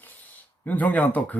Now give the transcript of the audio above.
윤 총장은 또.